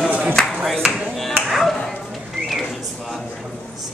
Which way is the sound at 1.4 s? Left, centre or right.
Centre.